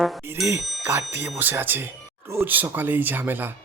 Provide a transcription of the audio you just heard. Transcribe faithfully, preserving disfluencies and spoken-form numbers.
এরে কাঠ দিয়ে বসে আছে, রোজ সকালে এই ঝামেলা।